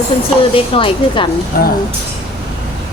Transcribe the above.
เพิ่นชื่อเด็กน้อยคือกัน